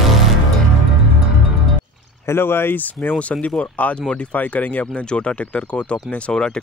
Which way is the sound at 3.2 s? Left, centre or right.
Left.